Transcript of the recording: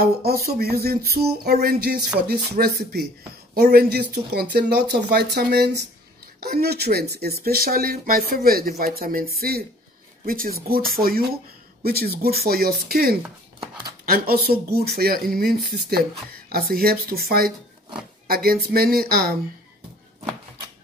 I will also be using 2 oranges for this recipe. Oranges to contain lots of vitamins and nutrients, especially my favorite, the vitamin C, which is good for you, which is good for your skin, and also good for your immune system, as it helps to fight against many.